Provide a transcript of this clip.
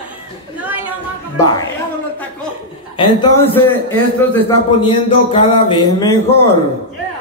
Bye. Entonces, esto se está poniendo cada vez mejor.